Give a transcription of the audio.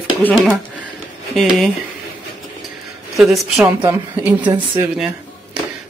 Wkurzona i wtedy sprzątam intensywnie.